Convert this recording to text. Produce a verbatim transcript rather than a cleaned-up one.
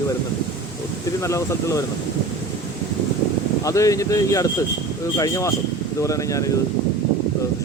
വരുന്നുണ്ട്. ഒത്തിരി നല്ല റിസൾട്ടുകൾ വരുന്നുണ്ട്. അത് കഴിഞ്ഞിട്ട് ഈ അടുത്ത് കഴിഞ്ഞ മാസം ഇതുപോലെ തന്നെ ഞാനിത്.